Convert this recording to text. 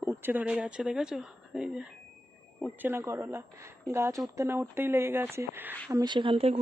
উচ্ছে ধরে গেছে, দেখেছো? এই যে উচ্ছে না করলা, গাছ উঠতে না উঠতেই লেগে গেছে। আমি সেখান থেকে।